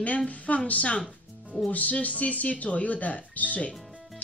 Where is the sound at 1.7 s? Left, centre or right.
Left.